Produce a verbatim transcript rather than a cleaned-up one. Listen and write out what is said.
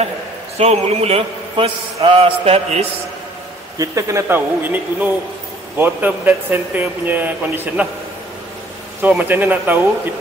So mula-mula, first uh, step is kita kena tahu, we need to know bottom dead center punya condition lah. So macam mana nak tahu? Kita